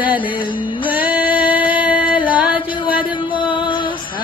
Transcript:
Lord, you are the most.